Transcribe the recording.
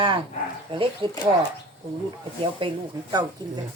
ก็เลยคิดพ้อ ลูกก็สิเอาไปลูกให้เต้ากิน